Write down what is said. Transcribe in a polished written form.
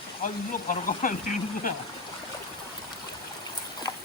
아, 일로 바로 가면 안 되는구나.